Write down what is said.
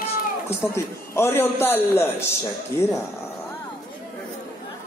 Constantine. Oriental Shakira.